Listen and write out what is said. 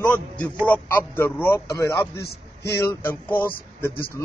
Not develop up the rock, I mean up this hill and cause the